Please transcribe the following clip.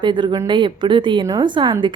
ఎదురుగుండా ఎప్పుడూ తీయను. సో అందుకే.